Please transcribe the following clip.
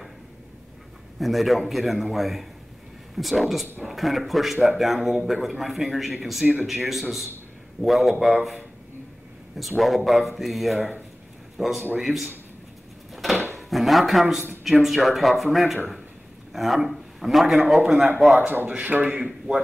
And they don't get in the way. And so I'll just kind of push that down a little bit with my fingers. You can see the juice is well above, it's well above the those leaves. And now comes Jim's Jar Top Fermenter. And I'm not going to open that box. I'll just show you